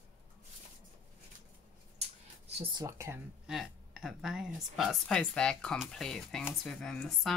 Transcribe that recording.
Just looking at those, but I suppose they're complete things within themselves.